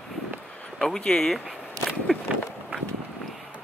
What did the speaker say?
Oh yeah.